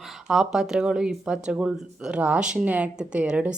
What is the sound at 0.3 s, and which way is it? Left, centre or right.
Speech, centre.